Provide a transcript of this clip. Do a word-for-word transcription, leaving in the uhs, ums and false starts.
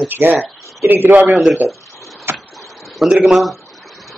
வச்சுக்க, இன்னைக்கு திருவாய்மொழி வந்திருக்காது. வந்திருக்குமா?